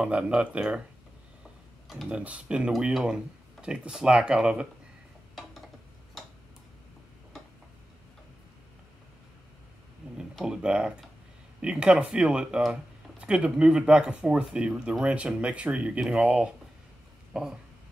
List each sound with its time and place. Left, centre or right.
0.0 s speech: centre
2.0 s speech: centre
5.3 s a sound: centre
10.4 s speech: centre